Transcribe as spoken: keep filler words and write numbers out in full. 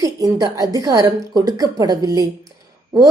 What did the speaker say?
இந்த அதிகாரம் கொடுக்கப்படவில்லை.